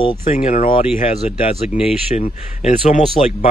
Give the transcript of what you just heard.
Thing in an Audi has a designation, and it's almost like